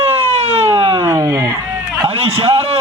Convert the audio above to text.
आणि इशारो.